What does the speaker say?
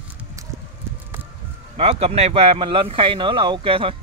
Đó, cụm này về mình lên khay nữa là ok thôi.